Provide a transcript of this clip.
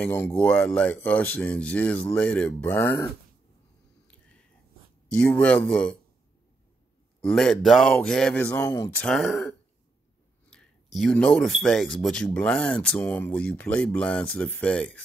Ain't gonna go out like Usher and just let it burn. You rather let dog have his own turn? You know the facts, but you blind to them. Well, you play blind to the facts.